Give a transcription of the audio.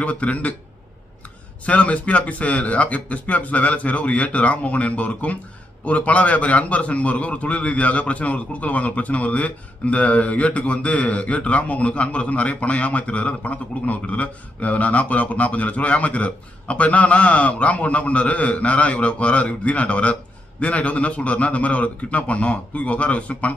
22 Salem SP ஆபீஸ்ல வேலை செய்யற ஒரு ஏட்டு ராம்மோகன் என்பவருக்கும் ஒரு பழ வியாபாரி அன்பரசன் என்பவருக்கும் ஒரு தொழில் ரீதியாக பிரச்சனை வருது, குடுக்கல் வாங்கல் பிரச்சனை வருது. இந்த ஏட்டுக்கு வந்து ஏட்டு ராம்மோகனுக்கு அன்பரசன் நிறைய பணம் ஏமாத்திறாரு. அந்த பணத்தை கொடுக்கணும், கிட்டத்தட்ட 40-45 லட்சம் ரூபாய் ஏமாத்திறாரு. அப்ப என்னன்னா ராம்மோகன் என்ன பண்றாரு, நேரா இவரை வராரு, தீனாட்ட வராரு. தீனாட்ட வந்து என்ன சொல்றாருன்னா, இந்த மாதிரி அவரை கிட்னாப் பண்ணோம், தூக்கி உட்கார வச்சு பணத்தை